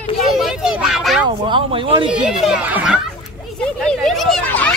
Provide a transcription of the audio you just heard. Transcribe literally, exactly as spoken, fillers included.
Àwọn ọmọ àwọn ọmọ yìí wọ́n rí kiri.